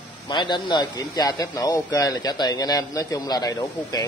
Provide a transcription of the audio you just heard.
Máy đến nơi kiểm tra test nổ ok là trả tiền anh em. Nói chung là đầy đủ phụ kiện.